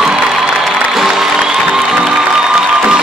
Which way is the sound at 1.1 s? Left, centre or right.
Centre.